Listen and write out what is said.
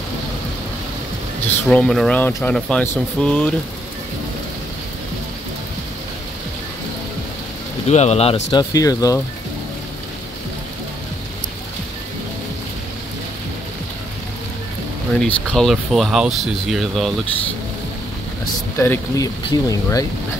Just roaming around trying to find some food. We do have a lot of stuff here though. Look at these colorful houses here though. Looks aesthetically appealing, right?